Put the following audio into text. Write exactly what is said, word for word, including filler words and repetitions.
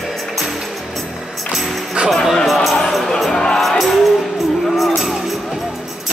Come along for the ride.